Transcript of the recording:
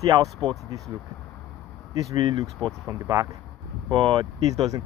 See how sporty this looks. This really looks sporty from the back, but this doesn't.